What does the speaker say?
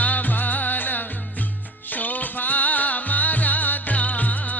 શોભા મારા.